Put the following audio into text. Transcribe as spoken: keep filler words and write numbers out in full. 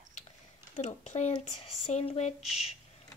Little plant sandwich.